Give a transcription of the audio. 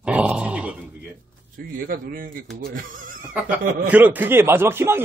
내 루틴이거든 그게. 저기 얘가 노리는 게 그거예요. 그게 마지막 희망이.